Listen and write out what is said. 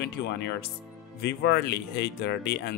21 years. Beverly Heidari and